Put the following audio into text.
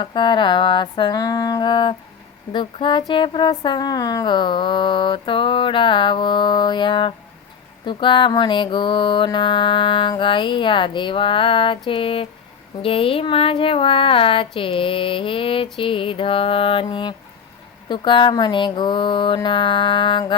करावा संग, दुःखाचे प्रसंग तोडावया. तुका म्हणे गुण गाईया देवाचे, घेई माझे वाचे हेची धनी. तुका म्हणे गुण.